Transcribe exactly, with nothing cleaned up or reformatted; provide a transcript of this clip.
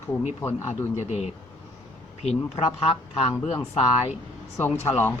ภูมิพลอดุลยเดช ผินพระพักตร์ทางเบื้องซ้าย ทรงฉลอง